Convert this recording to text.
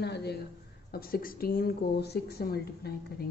आ जाएगा। अब 16 को 6 से मल्टीप्लाई करेंगे।